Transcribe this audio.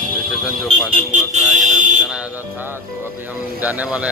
Station जो पहले मुगलसराय के नाम से जाना जाता था। तो अभी हम जाने वाले।